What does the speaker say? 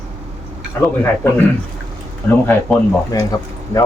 อารมณ์เป็นไข่ปน อารมณ์ไข่ป่นบ่ แม่นครับเดี๋ยว